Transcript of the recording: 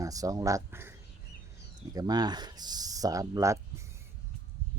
สองหลัก นี่ก็มาสามหลัก